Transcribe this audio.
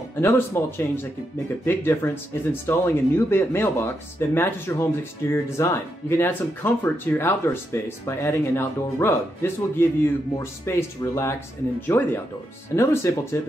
Another small change that could make a big difference is installing a new mailbox that matches your home's exterior design. You can add some comfort to your outdoor space by adding an outdoor rug. This will give you more space to relax and enjoy the outdoors. Another simple tip